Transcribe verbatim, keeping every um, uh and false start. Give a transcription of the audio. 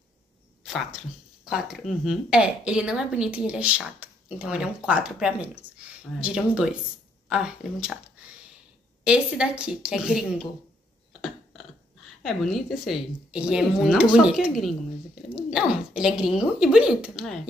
Quatro. Quatro. Uhum. É, ele não é bonito e ele é chato. Então ele é um quatro pra menos. É. Diria um dois. Ah, ele é muito chato. Esse daqui, que é gringo. É bonito esse aí. Ele é Bonito. Não só porque Muito bonito. É gringo, mas é que ele é bonito. Não, ele é gringo e bonito. É.